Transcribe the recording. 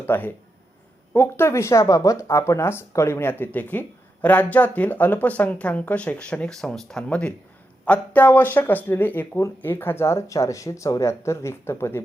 आहे. उक्त विषयाबाबत आपणास कळविण्यात येते की राज्यातील अल्पसंख्याक शैक्षणिक संस्थांमधील अत्यावश्यक असलेले एकूण 1474 रिक्त पदे.